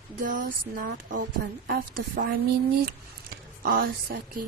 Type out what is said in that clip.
Does not open after 5 minutes or seconds.